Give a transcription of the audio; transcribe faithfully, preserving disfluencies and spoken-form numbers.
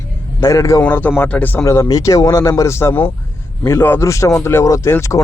డైరెక్ట్గా ఓనర్తో మాట్లాడిస్తాం, లేదా మీకే ఓనర్ నెంబర్ ఇస్తాము. మీలో అదృష్టవంతులు ఎవరో తేల్చుకోండి.